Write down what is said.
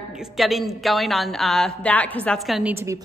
Getting going on that because that's gonna need to be